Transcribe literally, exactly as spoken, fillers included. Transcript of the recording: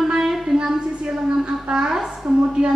Dengan sisi lengan atas, kemudian.